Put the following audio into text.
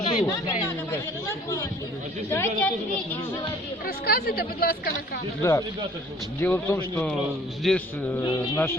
Дайте ответить человеку. Розказуйте, будь ласка, на камеру. Да. Дело в том, что здесь наши